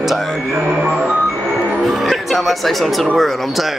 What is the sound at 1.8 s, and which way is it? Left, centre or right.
Speech, centre.